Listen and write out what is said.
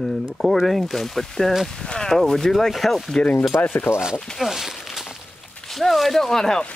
And recording. Dun, ba, da. Oh, would you like help getting the bicycle out? No, I don't want help.